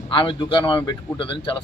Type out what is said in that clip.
ఆమె దుకాణం ఆమె పెట్టుకుంటుందని చాలా.